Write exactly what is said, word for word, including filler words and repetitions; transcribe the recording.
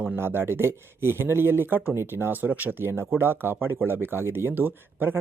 ದಾಟಿದೆ. ಈ ಹಿನ್ನೆಲೆಯಲ್ಲಿ ಕಟ್ಟುನಿಟ್ಟಿನ ಸುರಕ್ಷತೆಯನ್ನು ಕೂಡ ಕಾಪಾಡಿಕೊಳ್ಳಬೇಕಾಗಿದೆ ಎಂದು ಪ್ರಕಟಣೆ.